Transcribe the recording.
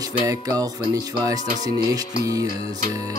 Weg, auch wenn ich weiß, dass sie nicht real sind.